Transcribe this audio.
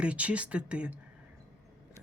Причистити.